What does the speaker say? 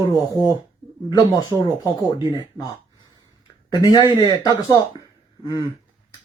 ရိၤအဃိ လၢမီၤစိရိၤဖီခိၣ်ဒ်န့ၣ်, တနံၤညါအံၤန့ၣ် တၢ်ကစီၣ်